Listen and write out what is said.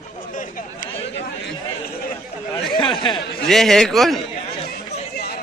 ये है कौन?